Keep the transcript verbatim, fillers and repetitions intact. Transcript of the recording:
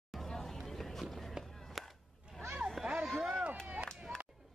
Atta girl!